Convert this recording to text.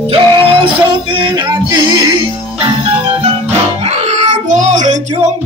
You're something I need. I want your.